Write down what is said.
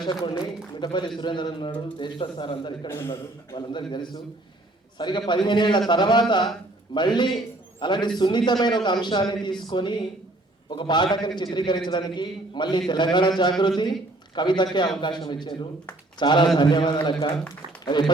దర్శకుడిని మిట్టపల్లి సురేందర్ ఉన్నాడు, దేశపతి సార్ అందరు ఇక్కడే ఉన్నారు, వాళ్ళందరికీ తెలుసు. సరిగా 15 ఏళ్ల తర్వాత మళ్ళీ అలాంటి సున్నితమైన ఒక అంశాన్ని తీసుకొని ఒక పాఠకని చిత్రీకరించడానికి మళ్ళీ తెలంగాణ జాగృతి కవితకే అవకాశం ఇచ్చారు. చాలా ధన్యవాదాలు అక్క. అది.